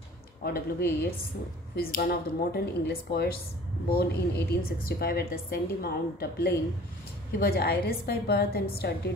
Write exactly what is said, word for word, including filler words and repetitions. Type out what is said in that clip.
Or W B Yeats, who is one of the modern English poets, born in eighteen sixty-five at the Sandymount, Dublin. He was Irish by birth and studied.